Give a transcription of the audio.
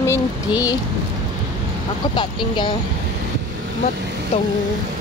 Mindi. Aku tak tinggal metu.